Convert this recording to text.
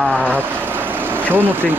今日の天